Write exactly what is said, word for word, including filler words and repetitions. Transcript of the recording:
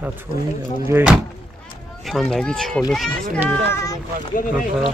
Ҷои кандагӣ чӣ холо шуд.